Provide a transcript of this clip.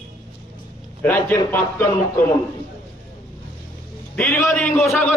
রাজ্যের প্রাক্তন মুখ্যমন্ত্রী দীর্ঘদিন গোসাগর।